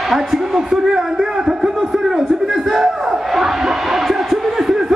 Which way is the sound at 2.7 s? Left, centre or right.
Centre.